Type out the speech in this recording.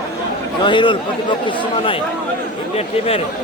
জহিরুল প্রতিপক্ষের সীমানায় ইন্ডিয়া টিমের।